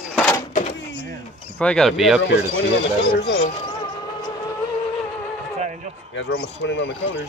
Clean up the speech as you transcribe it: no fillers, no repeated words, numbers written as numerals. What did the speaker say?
You probably got to be up here to see it better. What's that, Angel? You guys are almost twinning on the colors.